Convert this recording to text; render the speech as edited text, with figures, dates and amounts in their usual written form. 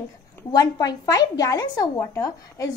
1.5 gallons of water is